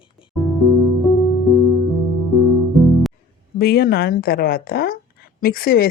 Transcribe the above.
బియ్యం నానిన తర్వాత మిక్సీ.